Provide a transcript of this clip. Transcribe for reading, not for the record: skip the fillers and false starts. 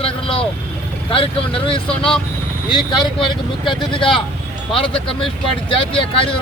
నగరంలో కార్యక్రమం నిర్వహిస్తున్నాం. ఈ కార్యక్రమానికి ముఖ్య అతిథిగా భారత కమ్యూనిస్ట్ పార్టీ జాతీయ కార్యదర్శి.